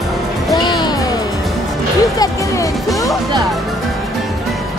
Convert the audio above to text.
Dang. You said get it in two? No.